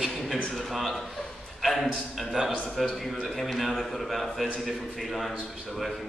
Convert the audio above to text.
Came into the park. And that was the first puma that came in. Now they've got about 30 different felines which they're working